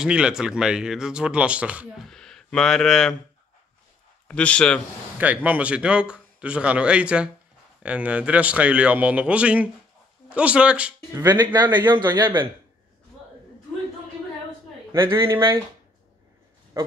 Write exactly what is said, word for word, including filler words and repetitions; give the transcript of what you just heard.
Niet letterlijk mee, dat wordt lastig. Ja. Maar, uh, dus uh, kijk, mama zit nu ook. Dus we gaan nu eten. En uh, de rest gaan jullie allemaal nog wel zien. Tot straks. Ben ik nou? Nee, Jonathan, jij bent. Doe ik dan überhaupt mee? Nee, doe je niet mee?